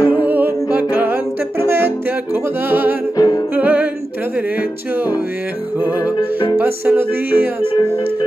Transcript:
Un vacante promete acomodar, entra derecho viejo, pasan los días.